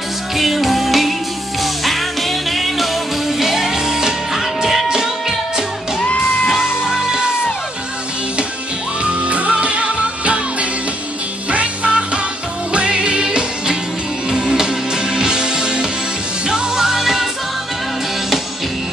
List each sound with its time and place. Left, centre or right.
0.4 s music: centre; by 5.1 s right
6.5 s music: centre
9.0 s music: right; by 17.3 s centre